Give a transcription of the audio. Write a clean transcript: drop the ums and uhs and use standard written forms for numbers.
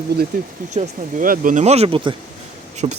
Буде йти в такий час на бювет, бо не може бути, щоб